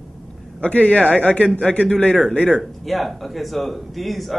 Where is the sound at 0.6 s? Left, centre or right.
Left.